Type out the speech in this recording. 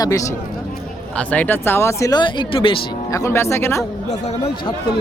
বেশি। আচ্ছা, এটা চাওয়া ছিল একটু বেশি, এখন বেচা কেনা? বেচা কেনা 47।